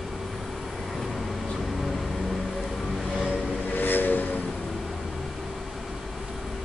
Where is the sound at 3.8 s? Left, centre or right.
Left.